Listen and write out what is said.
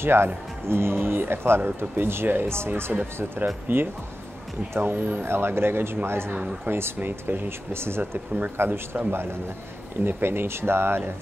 Diária. E, é claro, a ortopedia é a essência da fisioterapia, então ela agrega demais no conhecimento que a gente precisa ter para o mercado de trabalho, né? Independente da área.